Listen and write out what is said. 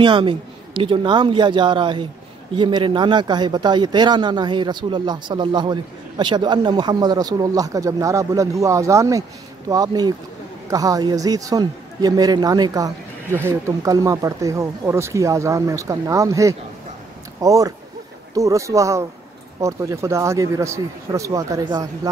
दुनिया में ये जो नाम लिया जा रहा है ये मेरे नाना का है, बता ये तेरा नाना है। रसूल अल्लाह सल्लल्लाहु अलैहि अशहदु अन्ना मुहम्मद रसूलुल्लाह का जब नारा बुलंद हुआ अज़ान में, तो आपने कहा यज़ीद सुन, ये मेरे नाने का जो है तुम कलमा पढ़ते हो और उसकी अज़ान में उसका नाम है, और तू रसवा हो और तुझे खुदा आगे भी रसवा करेगा।